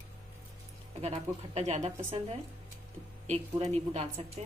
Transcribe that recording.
अगर आपको खट्टा ज़्यादा पसंद है तो एक पूरा नींबू डाल सकते हैं।